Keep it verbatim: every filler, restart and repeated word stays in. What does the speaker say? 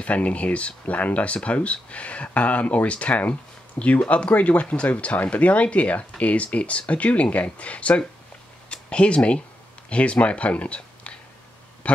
Defending his land, I suppose, um, or his town. You upgrade your weapons over time, but the idea is it's a dueling game. So here's me, here's my opponent.